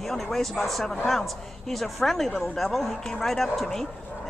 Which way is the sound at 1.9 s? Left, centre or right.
Centre.